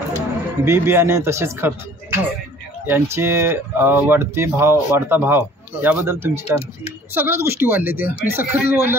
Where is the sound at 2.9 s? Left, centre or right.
Centre.